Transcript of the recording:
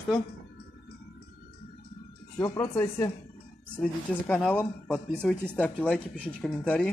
Что? Все в процессе. Следите за каналом, подписывайтесь, ставьте лайки, пишите комментарии.